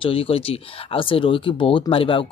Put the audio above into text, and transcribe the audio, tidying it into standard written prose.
ଚୋରି କରିଛି, ଆଉ ସେ ରୋହିକି ବହୁତ ମାରିବା। ଆଉ।